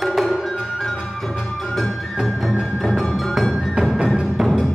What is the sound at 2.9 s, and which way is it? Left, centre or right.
Music, centre.